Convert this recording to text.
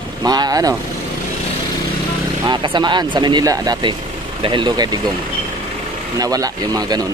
Mga ano, mga kasamaan sa Manila dati dahil do kay Digong. Nawala yung mga ganun.